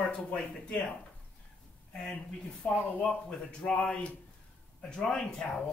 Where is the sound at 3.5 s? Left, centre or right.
Centre.